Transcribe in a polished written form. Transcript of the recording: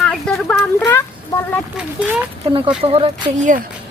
মাছ ধরবো আমরা বল্লা টুক দিয়ে। এখানে কত বড় একটা ইয়া।